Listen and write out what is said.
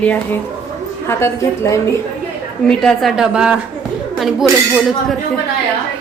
आहे. हातात घेतलाय मी मिठाचा डबा आणि बोलत बोलत करते.